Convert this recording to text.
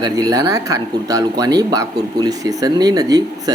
જિલ્લાના ખાનપુર તાલુકાની બાકોર પોલીસ સ્ટેશનની નજીક.